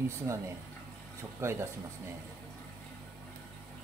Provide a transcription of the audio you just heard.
水がね、ちょっかい出してますね。